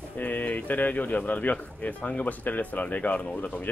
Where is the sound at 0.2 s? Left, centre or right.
Left.